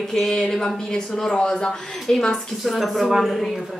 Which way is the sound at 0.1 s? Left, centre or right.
Centre.